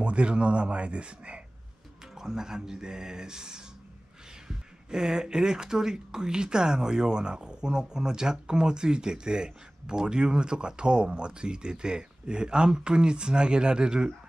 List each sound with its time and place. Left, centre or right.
0.0 s speech: right
2.1 s speech: centre